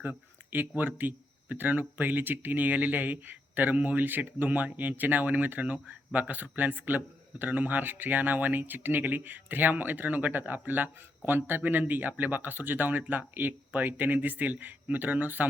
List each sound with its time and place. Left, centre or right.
0.8 s a man's voice: right